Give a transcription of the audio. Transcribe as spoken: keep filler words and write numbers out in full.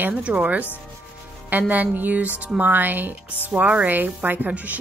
And the drawers, and then used my Soiree by Country Chic.